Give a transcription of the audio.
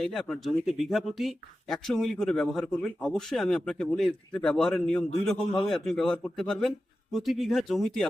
চাইলে আপনার জমিতে বিঘা প্রতি 100 মিলি করে ব্যবহার করবেন। অবশ্যই আমি আপনাকে বলি, এর ক্ষেত্রে ব্যবহারের নিয়ম দুই রকম ভাবে আপনি ব্যবহার করতে পারবেন। প্রতি বিঘা জমিতে।